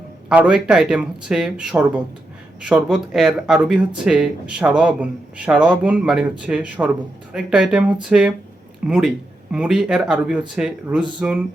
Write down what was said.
আরও একটা আইটেম হচ্ছে শরবত। শরবত এর আরবি হচ্ছে সারাবুন। সারাবুন মানে হচ্ছে শরবত। আরেকটা আইটেম হচ্ছে মুড়ি। মুড়ি এর আরবি হচ্ছে রুজুন।